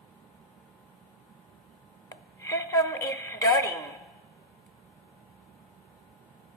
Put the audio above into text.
System is starting.